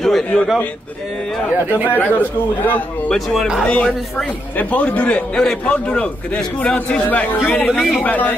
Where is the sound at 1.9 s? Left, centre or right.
Left.